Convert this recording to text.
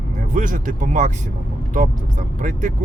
Вижити по максимуму. Тобто там пройти.